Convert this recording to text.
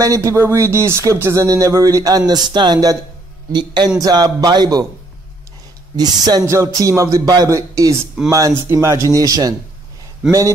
Many people read these scriptures and they never really understand that the entire Bible, the central theme of the Bible is man's imagination. Many